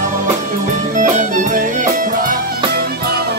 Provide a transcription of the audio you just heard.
Like the wind and the rain, rock me, mama.